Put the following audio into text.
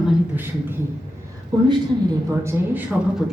সম্মানিত সুধী, অনুষ্ঠানের এ পর্যায়ে সভাপতি।